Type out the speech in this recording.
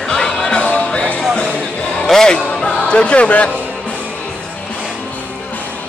All right, take care, man.